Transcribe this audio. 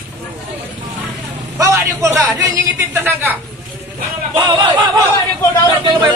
Bawa dia ke Polda, dia nyingitin tersangka. Bawa, bawa, bawa. Bawa dia ke Polda.